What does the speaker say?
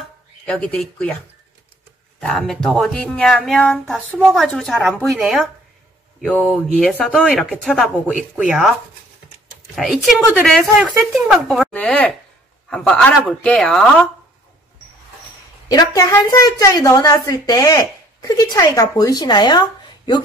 여기도 있고요. 그 다음에 또 어디 있냐면 다 숨어가지고 잘 안 보이네요. 요 위에서도 이렇게 쳐다보고 있고요. 자, 이 친구들의 사육 세팅 방법을 한번 알아볼게요. 이렇게 한 사육장에 넣어놨을 때 크기 차이가 보이시나요?